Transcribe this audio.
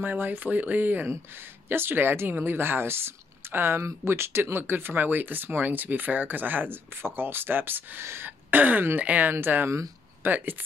My life lately, and yesterday I didn't even leave the house, which didn't look good for my weight this morning, to be fair, because I had fuck all steps. And but it's